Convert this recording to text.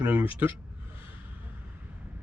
Düşünülmüştür.